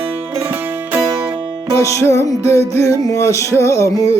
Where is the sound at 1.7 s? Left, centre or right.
Left.